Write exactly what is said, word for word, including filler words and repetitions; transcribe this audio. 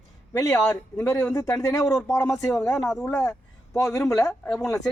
வெளியே ஆறு. இந்த மாதிரி வந்து தனித்தனியாக ஒரு ஒரு பாடமாக செய்வாங்க. நான் அது உள்ள போக விரும்பலை. உங்களுக்கு.